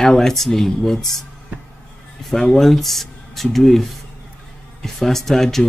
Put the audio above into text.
Whitening, but if I want to do a faster job.